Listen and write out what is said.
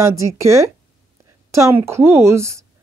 Tandis ke Tom Cruise.